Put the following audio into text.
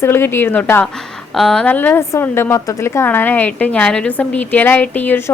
കിട്ടിയിരുന്നു കേട്ടോ. നല്ല രസമുണ്ട് മൊത്തത്തിൽ കാണാനായിട്ട്. ഞാനൊരു ദിവസം ഡീറ്റെയിൽ ആയിട്ട് ഈ ഒരു